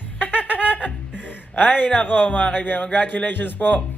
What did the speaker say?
Ay nako mga kaibigan, congratulations po.